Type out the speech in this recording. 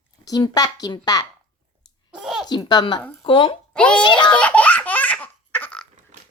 김밥, 김밥. 김밥만. 공? 공 싫어.